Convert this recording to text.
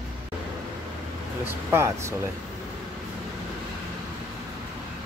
Le spazzole.